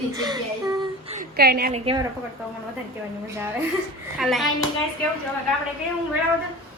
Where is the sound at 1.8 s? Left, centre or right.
Centre.